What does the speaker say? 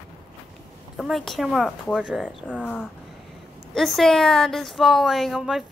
Get my camera portrait. The sand is falling on my